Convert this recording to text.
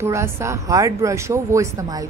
थोड़ा सा hard brush हो वो इस्तेमाल।